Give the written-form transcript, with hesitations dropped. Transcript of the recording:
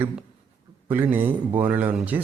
పులిని బోనులో నుంచి.